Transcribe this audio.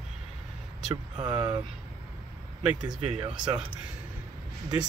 to make this video. So this